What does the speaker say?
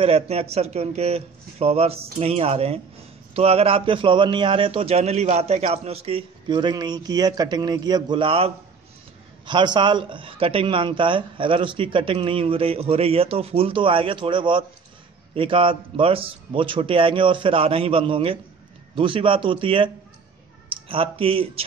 रहते हैं अक्सर कि उनके फ्लावर्स नहीं आ रहे हैं। तो अगर आपके फ्लावर नहीं आ रहे तो जनरली बात है कि आपने उसकी प्यूरिंग नहीं की है, कटिंग नहीं की है। गुलाब हर साल कटिंग मांगता है, अगर उसकी कटिंग नहीं हो रही है तो फूल तो आएंगे थोड़े बहुत, एक आध वर्ष बहुत छोटे आएंगे और फिर आना ही बंद होंगे। दूसरी बात होती है आपकी।